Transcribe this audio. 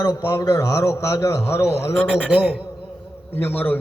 હારો પાવડર, હારો કાજળ, હારો હલડો ગો, અહીંયા મારો.